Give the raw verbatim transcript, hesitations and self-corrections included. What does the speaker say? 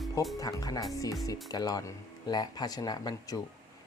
พบถังขนาด สี่สิบ แกลลอน และภาชนะบรรจุ